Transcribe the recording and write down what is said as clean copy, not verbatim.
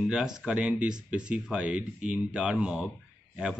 Inrush current is specified in term of